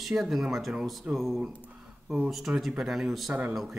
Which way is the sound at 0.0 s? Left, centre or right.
Centre.